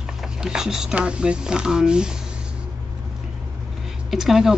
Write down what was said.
Let's just start with the, it's going to go